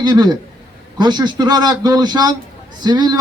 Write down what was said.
Gibi koşuşturarak doluşan sivil.